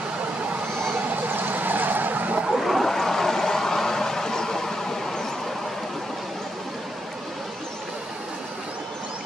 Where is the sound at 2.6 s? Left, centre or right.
Centre.